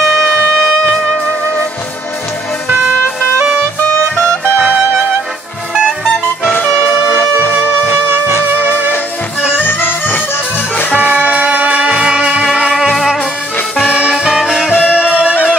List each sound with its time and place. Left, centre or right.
0.2 s shofar: centre
9.6 s music: left
11.0 s music: right
11.9 s music: right
12.9 s music: centre
13.8 s music: right
14.7 s music: left
15.0 s music: right